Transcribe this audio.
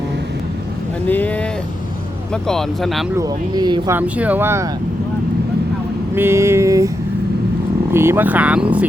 อันนี้ เมื่อก่อนสนามหลวงมีความเชื่อว่า มี ผีมะขามสิ